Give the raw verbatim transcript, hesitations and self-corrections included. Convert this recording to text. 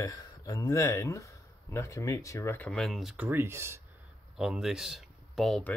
And then Nakamichi recommends grease on this ball bit.